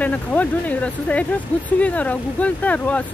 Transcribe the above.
ན་ག་པར་འགྲོ་ནས་ཡོད་ར། སོ་སོ་ཨེ་ཌི་རེ་སི་འགོ་ཚུགས་ཡོད་ན་ར་གུ་གལ་ལྟ་རོ།